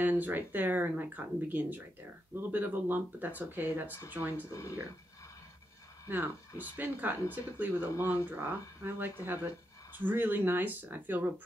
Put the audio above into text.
Ends right there, and my cotton begins right there. A little bit of a lump, but that's okay. That's the join to the leader. Now, you spin cotton typically with a long draw. I like to have it, it's really nice. I feel real